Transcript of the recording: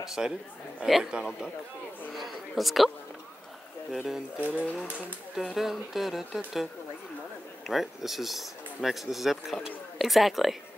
Excited? I like Donald Duck. Let's go. Right? This is Max. This is Epcot. Exactly.